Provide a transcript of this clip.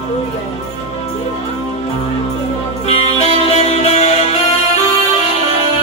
(no speech)